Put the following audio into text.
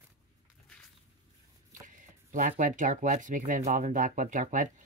Black web, dark web. Somebody could be involved in black web, dark web.